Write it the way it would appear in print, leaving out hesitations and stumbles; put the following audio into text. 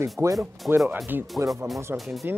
De cuero, cuero, aquí cuero famoso argentino.